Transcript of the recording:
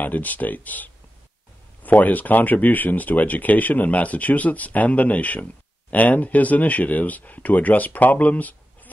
United States. For his contributions to education in Massachusetts and the nation, and his initiatives to address problems.